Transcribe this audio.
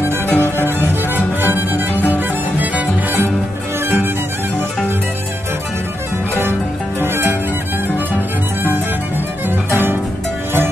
(no speech)